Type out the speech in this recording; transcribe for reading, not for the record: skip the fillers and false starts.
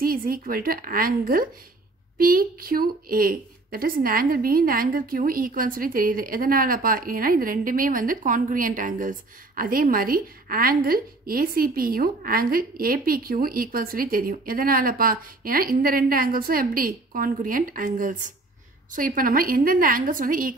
Is equal to angle PQA. That is, இந்த angle B, இந்த angle Q equal சொல்லி தெரியுது. எதனாலப்பா? ஏன்னா இது ரெண்டுமே வந்து கான்க்ரியன்ட் ஆங்கிள்ஸ். அதே மாதிரி ஆங்கிள் ஏசிபியும் ஆங்கிள் ஏபிக்யூ ஈக்குவல் சொல்லி தெரியும். எதனாலப்பா? ஏன்னா இந்த ரெண்டு ஆங்கிள்ஸும் எப்படி? கான்க்ரியன்ட் ஆங்கிள்ஸ். ஸோ இப்போ நம்ம எந்தெந்த ஆங்கிள்ஸ் வந்து